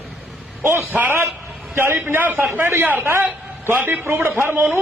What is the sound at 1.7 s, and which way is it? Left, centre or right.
A man's voice, right.